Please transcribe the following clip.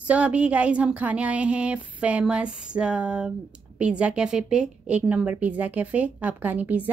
सो अभी गाइज हम खाने आए हैं famous pizza cafe पे, एक number pizza cafe, अफगानी पिज़्ज़ा।